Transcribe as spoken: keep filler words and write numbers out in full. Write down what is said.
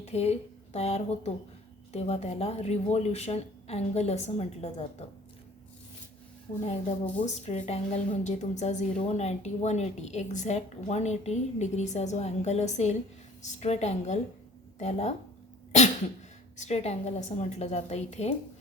इथे तयार होतो तेव्हा त्याला रिव्हॉल्युशन अँगल असं म्हटलं जातं. पुन्हा एकदा बघू. स्ट्रेट अँगल म्हणजे तुमचा zero, ninety, one eighty. Exact one eighty डिग्रीचा जो अँगल असेल स्ट्रेट अँगल, त्याला स्ट्रेट अँगल असं म्हटलं जातं इथे.